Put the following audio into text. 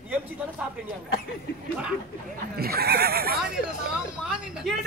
MC தானே சாப்பிட்டீங்க. மானிடனா மானிடன்.